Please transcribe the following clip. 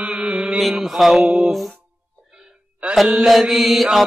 من خوف. الذي.